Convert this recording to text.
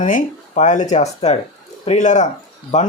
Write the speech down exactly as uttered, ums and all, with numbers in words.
పాయలు చేస్తాడు. ప్రియులరా, బండ.